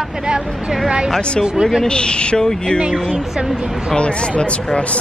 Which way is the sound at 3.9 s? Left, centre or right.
Left.